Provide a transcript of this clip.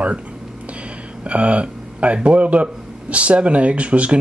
I boiled up 7 eggs, was going